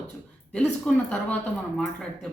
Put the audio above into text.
తెలుసుకున్న తర్వాత మనం మాట్లాడితే.